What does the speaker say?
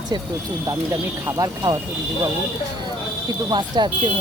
প্রচুর দামি দামি খাবার খাওয়াতো ঋজুবাবু, কিন্তু মাছটা আজকে।